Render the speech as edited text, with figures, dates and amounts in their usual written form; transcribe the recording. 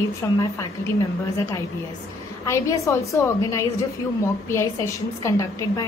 From my faculty members at IBS. IBS also organized a few mock PI sessions conducted by